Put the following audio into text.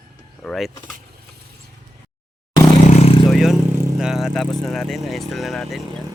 Alright. So yun, natapos na natin, na-install na natin. Yan.